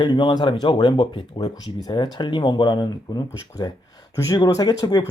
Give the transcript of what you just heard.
제일 유명한 사람이죠. 워렌 버핏 올해 92세, 찰리 멍거라는 분은 99세. 주식으로 세계 최고의